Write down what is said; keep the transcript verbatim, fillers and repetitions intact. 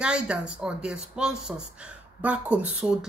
Guidance or their sponsors back home sold.